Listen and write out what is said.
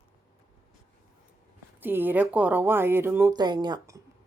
തീരെ കുറവായിരുന്നു തേങ്ങ.